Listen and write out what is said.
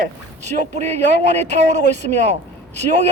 지옥불이 영원히 타오르고 있으며 지옥의